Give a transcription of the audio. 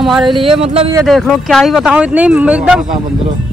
हमारे लिए। मतलब ये देख लो, क्या ही बताऊं, इतनी एकदम।